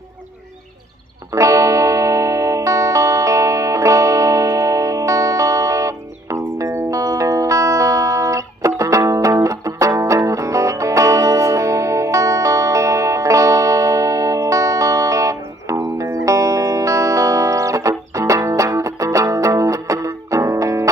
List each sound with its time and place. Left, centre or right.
1.3 s music: right